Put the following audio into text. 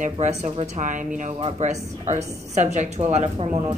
Their breasts over time. You know, our breasts are subject to a lot of hormonal